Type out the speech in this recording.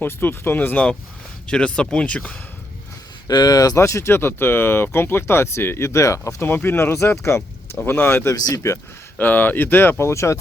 Ось тут, хто не знав, через сапунчик. Значить, этот, в комплектації іде автомобільна розетка, вона йде в зіпі. Іде, виходить,